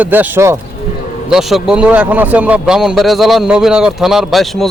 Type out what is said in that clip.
150। দর্শক বন্ধুরা, এখন আছি আমরা ব্রাহ্মণবাড়িয়া জেলার নবীনগর থানার 22।